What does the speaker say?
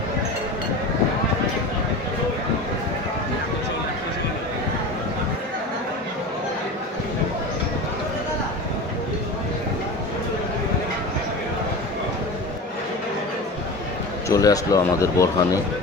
চলে আসলো আমাদের বোরহানি।